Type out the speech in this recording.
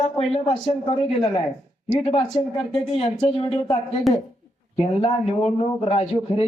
पहिलं भाषण करू दिलं नाही, नीट भाषण करते ते यांचेच व्हिडिओ टाकते ते. त्यांना निवडणूक राजू खरे.